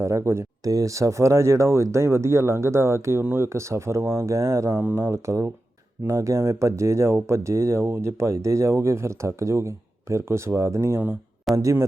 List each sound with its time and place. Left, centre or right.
0.0 s speech: right
0.6 s speech: right
5.1 s speech: right